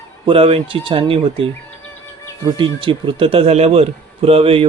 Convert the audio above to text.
पुराव्यांची छाननी होते. त्रुटींची पूर्तता झाल्यावर पुरावे.